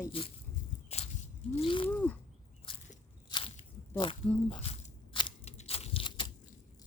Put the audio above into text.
อีก ดอกหนึ่ง